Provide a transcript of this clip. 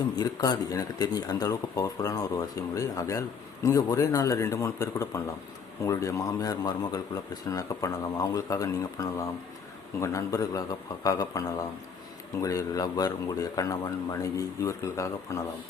இருக்காது எனக்கு தெரிஞ்சு. அந்த அளவுக்கு பவர்ஃபுல்லான ஒரு வசிய முறை. ஆகையால் நீங்கள் ஒரே நாளில் 2-3 பேர் கூட பண்ணலாம். உங்களுடைய மாமியார் மருமகளுக்குள்ள பிரச்சனைனாக்கா பண்ணலாம், அவங்களுக்காக நீங்கள் பண்ணலாம், உங்கள் நண்பர்களுக்காக பண்ணலாம், உங்களுடைய லவ்வர், உங்களுடைய கணவன் மனைவி இவர்களுக்காக பண்ணலாம்.